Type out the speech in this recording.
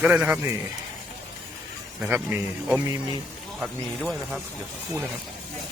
ก็ได้นะครับนี่ นะครับ มีโอ้มีผัดหมี่ด้วยนะครับ เดี๋ยวสักครู่นะครับ